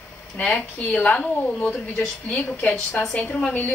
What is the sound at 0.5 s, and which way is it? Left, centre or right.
A woman's voice, left.